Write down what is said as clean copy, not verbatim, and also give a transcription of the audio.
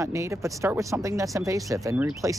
Native, but start with something that's invasive and replace